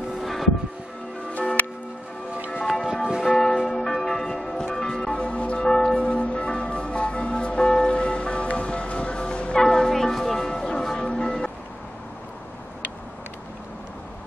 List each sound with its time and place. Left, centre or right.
0.2 s music: centre
3.2 s church bell: centre
11.1 s vehicle: centre